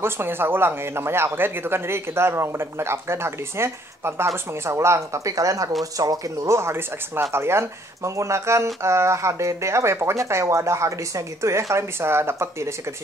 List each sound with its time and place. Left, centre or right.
0.0 s speech: right